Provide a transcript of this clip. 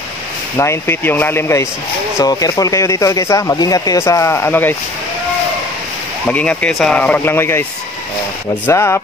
9 feet yung lalim guys. So careful kayo dito guys ha. Mag-ingat kayo sa ano guys. Mag-ingat kayo sa paglangoy guys. What's up?